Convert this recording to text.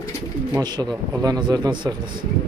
Maşallah. Allah nazardan saklasın.